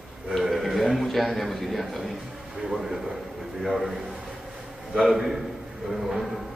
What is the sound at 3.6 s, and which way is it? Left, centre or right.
Speech, centre.